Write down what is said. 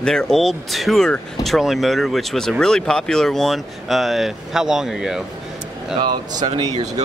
Their old Tour trolling motor, which was a really popular one. How long ago? About 7-8 years ago.